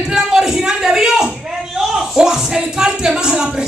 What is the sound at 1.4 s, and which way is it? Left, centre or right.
Music, centre.